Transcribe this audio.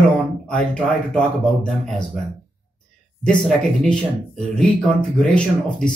On, I'll try to talk about them as well. This recognition, reconfiguration of the